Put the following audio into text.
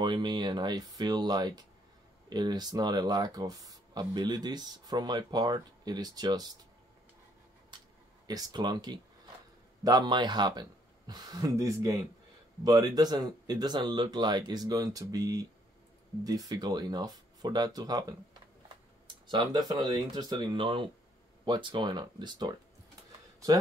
Me, and I feel like it is not a lack of abilities from my part, it is just it's clunky. That might happen in this game, but it doesn't look like it's going to be difficult enough for that to happen. So I'm definitely interested in knowing what's going on, this story.